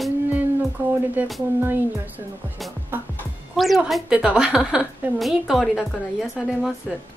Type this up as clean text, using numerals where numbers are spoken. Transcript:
天然の香りでこんないい匂いするのかしら。あ、香料入ってたわ。でもいい香りだから癒されます。